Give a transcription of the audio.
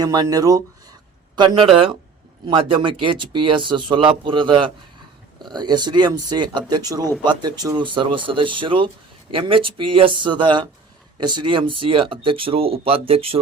ಮಾನ್ಯರು, ಕನ್ನಡ ಮಾಧ್ಯಮ ಕೆಎಚ್ಪಿಎಸ್ ಸೊಲ್ಲಾಪುರದ ಎಸ್ಡಿಎಂಸಿ ಅಧ್ಯಕ್ಷರು, ಉಪಾಧ್ಯಕ್ಷರು, ಸರ್ವ ಸದಸ್ಯರು, ಎಂಎಚ್ಪಿಎಸ್ದ ಎಸ್ಡಿಎಂಸಿಯ ಅಧ್ಯಕ್ಷರು, ಉಪಾಧ್ಯಕ್ಷರು.